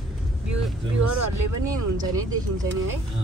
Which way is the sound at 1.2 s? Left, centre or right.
Right.